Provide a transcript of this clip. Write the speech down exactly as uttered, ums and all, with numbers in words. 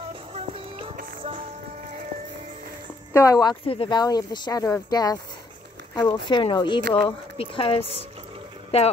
Though I walk through the valley of the shadow of death, I will fear no evil, because thou